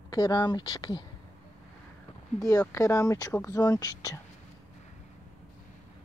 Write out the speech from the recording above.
Keramički dio keramičkog zvončića.